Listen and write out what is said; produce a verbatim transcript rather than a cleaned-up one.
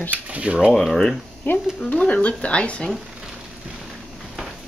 You give her all that, are you? Yeah, let her lick the icing.